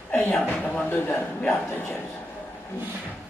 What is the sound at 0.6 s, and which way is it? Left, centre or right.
Speech, left.